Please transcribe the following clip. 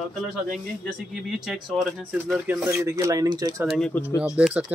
Colours आ जाएंगे, जैसे कि ये चेक्स और हैं सिजलर के अंदर, ये देखिए लाइनिंग चेक्स आ जाएंगे कुछ कुछ। आप देख सकते हैं।